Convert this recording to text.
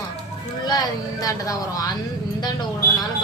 ஃபுல்லாக இந்தாண்ட தான் வரும். இந்தாண்ட ஒழுகுனாலும்.